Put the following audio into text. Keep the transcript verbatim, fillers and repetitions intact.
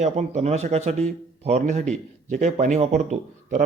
आपण तणनाशकासाठी फवारणीसाठी जे काही पाणी वापरतो तर.